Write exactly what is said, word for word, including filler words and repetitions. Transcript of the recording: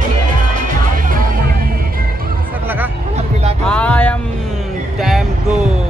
लगा। I am tempo.